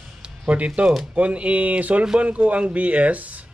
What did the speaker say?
42. Kung i-solve ko ang BS,